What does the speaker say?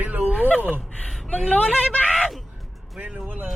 ไม่รู้ มึงรู้อะไรบ้าง ไม่รู้เลย